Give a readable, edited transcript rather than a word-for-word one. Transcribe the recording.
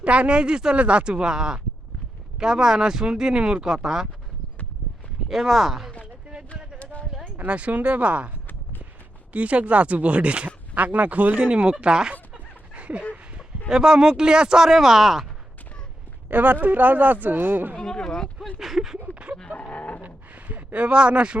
টানে দি চলে যাচ্ছু বা। কেবা না শুনতিনি মোর কথা? এবা না শুন রে বা, কৃষক যাচ্ছু বডি আকনা খুলদিনি মুখটা। এবার মুখ লিয়ে চরে বা, এবার তোরাও যাচ্ছু। এবার না।